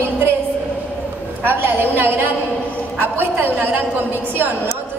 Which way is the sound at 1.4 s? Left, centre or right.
Right.